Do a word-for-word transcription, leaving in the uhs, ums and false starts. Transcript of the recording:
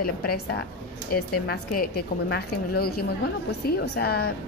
De la empresa, este, más que, que como imagen. Y luego dijimos, bueno, pues sí, o sea,